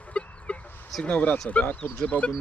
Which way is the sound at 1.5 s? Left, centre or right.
Left.